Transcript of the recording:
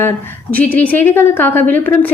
G3 செய்திகளுக்காக விழுப்புரம்.